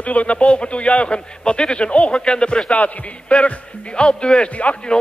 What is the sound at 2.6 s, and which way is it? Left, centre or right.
Speech, left.